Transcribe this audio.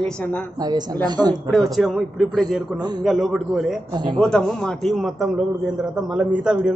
నాగేష్ అన్న వీళ్ళంతా ఇప్పుడే వచ్చినాము, ఇప్పుడిప్పుడే చేరుకున్నాం. ఇంకా లోపలికి పోలే, పోతాము. మా టీం మొత్తం లోపలికి పోయిన తర్వాత మళ్ళీ మిగతా వీడియో.